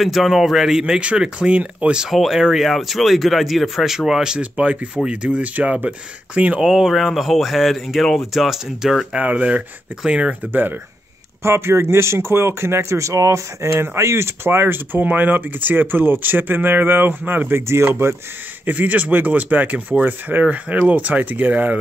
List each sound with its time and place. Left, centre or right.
0.0 s speech: centre
2.0 s speech: centre
4.4 s speech: right
6.6 s speech: centre
9.1 s speech: right
10.5 s speech: right
11.4 s speech: right
18.7 s speech: right